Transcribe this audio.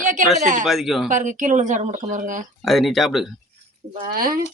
Prestige பாதிக்கும். பாருங்க, கீழே விழுந்து சாப்பிட மாட்டேங்க பாருங்க. அதை நீ சாப்பிடு.